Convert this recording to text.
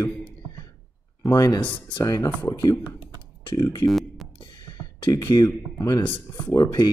minus, sorry, not 4q, 2q, 2q minus 4p.